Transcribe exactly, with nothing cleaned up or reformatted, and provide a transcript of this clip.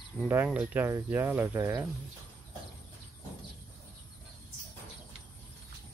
Cũng đáng để chơi, giá là rẻ.